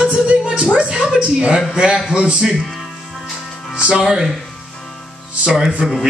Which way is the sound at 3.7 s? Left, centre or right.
Right.